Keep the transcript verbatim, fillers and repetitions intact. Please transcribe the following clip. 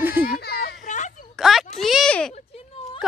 Aqui!